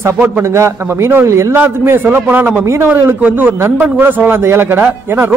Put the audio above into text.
Support பண்ணுங்க. நம்ம மீனவர்கள் எல்லாத்துக்குமே சொல்ல போனா நம்ம மீனவர்களுக்கு வந்து ஒரு நண்பன் கூட சொல்லலாம் அந்த ஏலக்கடை. ஏன்னா.